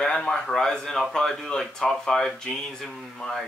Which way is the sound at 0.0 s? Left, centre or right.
Centre.